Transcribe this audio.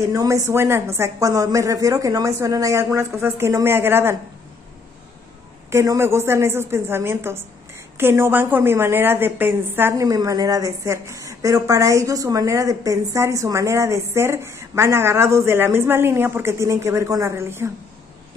No me suenan, o sea, cuando me refiero que no me suenan, hay algunas cosas que no me agradan, que no me gustan esos pensamientos, que no van con mi manera de pensar ni mi manera de ser. Pero para ellos su manera de pensar y su manera de ser van agarrados de la misma línea porque tienen que ver con la religión.